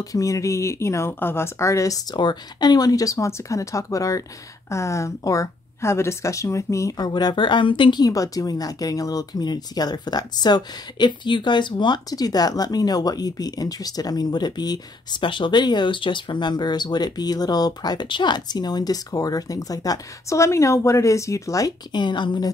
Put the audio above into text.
Community, you know, of us artists or anyone who just wants to kind of talk about art or have a discussion with me or whatever. I'm thinking about doing that, getting a little community together for that. So if you guys want to do that, let me know what you'd be interested. I mean, would it be special videos just for members? Would it be little private chats, you know, in Discord or things like that? So let me know what it is you'd like, and I'm going to